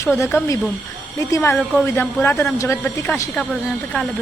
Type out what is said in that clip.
शोधकं विभुं नीतिमार्गकोविदं पुरातनं जगत्पती काशिका. काल.